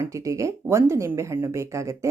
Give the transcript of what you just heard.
ಕ್ವಾಂಟಿಟಿಗೆ ಒಂದು ನಿಂಬೆಹಣ್ಣು ಬೇಕಾಗುತ್ತೆ.